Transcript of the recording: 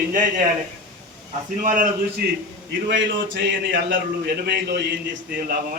Enjoy చేయాలి. ఆ సినిమాలలో చూసి 20లో చేయని అల్లరులు 80లో ఏం చేస్తే ఏం లాభం.